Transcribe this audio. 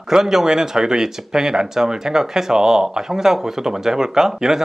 그런 경우에는 저희도 이 집행의 난점을 생각해서 형사고소도 먼저 해볼까? 이런.